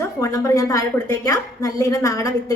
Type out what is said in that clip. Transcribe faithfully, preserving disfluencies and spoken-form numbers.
Phone number ഞാൻ താഴെ കൊടുത്തേക്കാം. നല്ല ഇനം നാടൻ വിത്ത്.